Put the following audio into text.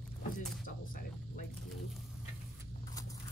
This is just double-sided like glue.